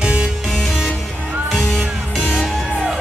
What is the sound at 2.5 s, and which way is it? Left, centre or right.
Music, centre.